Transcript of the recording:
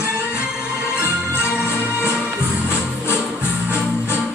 (no speech)